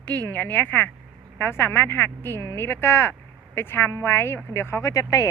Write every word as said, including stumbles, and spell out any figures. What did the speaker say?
กิ่งอันนี้ค่ะ เราสามารถหักกิ่งนี้แล้วก็ไปชำไว้ เดี๋ยวเขาก็จะแต